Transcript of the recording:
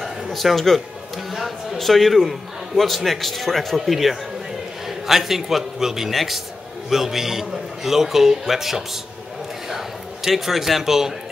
That sounds good. So Jeroen, what's next for Akvopedia? I think what will be next will be local web shops. Take, for example,